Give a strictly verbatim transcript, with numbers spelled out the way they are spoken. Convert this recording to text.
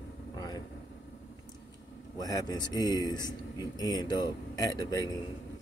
Right? What happens is you end up activating.